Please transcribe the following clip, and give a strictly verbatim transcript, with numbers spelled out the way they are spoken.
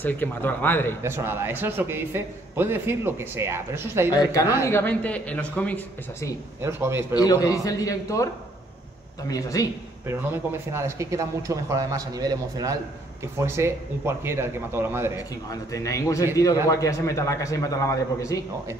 El que mató a la madre. De eso nada, eso es lo que dice. Pueden decir lo que sea, pero eso es la idea A ver, original. Canónicamente en los cómics es así. En los cómics, pero bueno, Y lo que dice el director también es así. Pero no me convence nada, es que queda mucho mejor además a nivel emocional que fuese un cualquiera el que mató a la madre. Es que no, no tiene ningún sentido que claro. cualquiera se meta a la casa y mata a la madre porque sí. ¿No?